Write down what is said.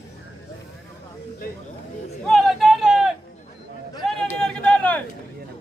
Third right.